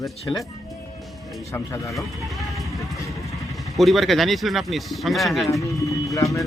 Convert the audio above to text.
ছেলে এই শামসাদ আলম। পরিবারকে জানিয়েছিলেন আপনি সঙ্গে সঙ্গে? হ্যাঁ, আমি গ্রামের।